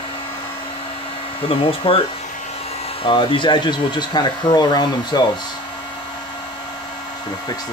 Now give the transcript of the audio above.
For the most part, these edges will just kind of curl around themselves. Just gonna fix